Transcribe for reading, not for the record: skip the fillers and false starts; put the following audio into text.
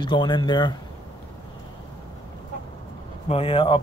Going in there. But yeah, up.